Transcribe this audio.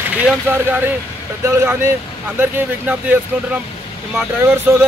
DM sir గారి పెద్దలు కానీ అందరికీ విజ్ఞప్తి చేసుకుంటున్నాం. మా డ్రైవర్ సోదరు.